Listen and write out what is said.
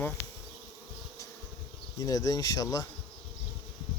Ama yine de inşallah.